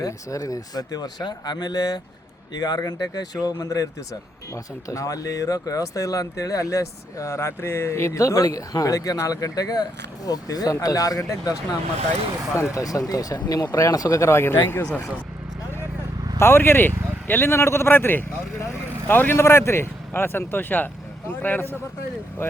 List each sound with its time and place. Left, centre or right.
0.0 s speech: left
16.4 s a man's voice: left